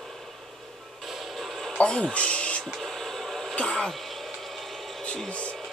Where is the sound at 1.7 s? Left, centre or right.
Centre.